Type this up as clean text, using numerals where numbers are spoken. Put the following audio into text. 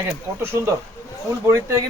দেখেন কত সুন্দর ফুল বডিতে।